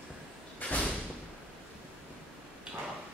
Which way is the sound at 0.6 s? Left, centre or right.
Left.